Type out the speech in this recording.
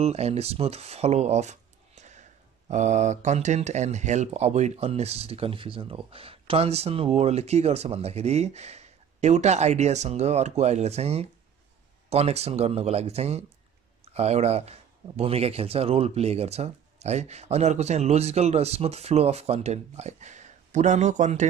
And smooth flow of content and help avoid unnecessary confusion हो। Transition वर्डले के गर्छ भन्दाखेरि एउटा आइडियासँग अर्को आइडियालाई चाहिँ कनेक्सन गर्नको लागि चाहिँ एउटा भूमिका खेल्छ, रोल प्ले गर्छ है। अनि अर्को चाहिँ logical raw smooth flow of content है। पुरानो कन्टेन्ट।